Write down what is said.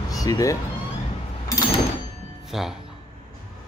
See there? That.